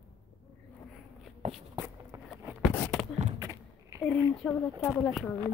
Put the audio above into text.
E riiniziamo da capo la challenge.